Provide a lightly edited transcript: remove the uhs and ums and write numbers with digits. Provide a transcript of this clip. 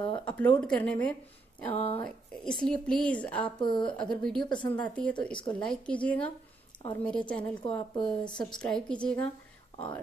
Upload करने में। इसलिए प्लीज़ आप अगर वीडियो पसंद आती है तो इसको लाइक कीजिएगा और मेरे चैनल को आप सब्सक्राइब कीजिएगा। और।